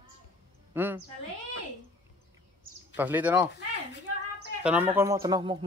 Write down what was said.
តាលី តាលីទៅណោះ ណែមកយកអាពេ ទៅណោះមកកូនមកទៅណោះមក។